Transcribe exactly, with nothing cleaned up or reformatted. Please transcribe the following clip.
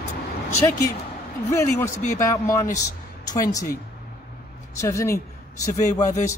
Check it really wants to be about minus twenty. So if there's any severe weathers,